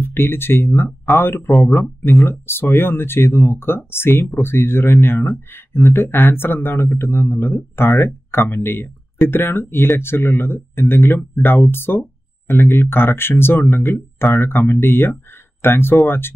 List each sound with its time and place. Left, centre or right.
0.0 s speech: left